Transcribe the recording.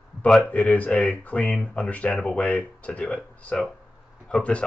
but it is a clean, understandable way to do it. So hope this helps.